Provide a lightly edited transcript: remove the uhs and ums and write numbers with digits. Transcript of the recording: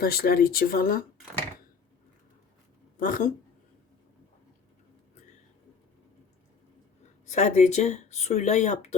Arkadaşlar içi falan. Bakın. Sadece suyla yaptım.